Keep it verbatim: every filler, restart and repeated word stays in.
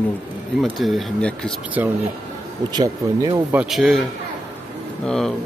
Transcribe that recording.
Имате някакви специални очаквания, обаче а,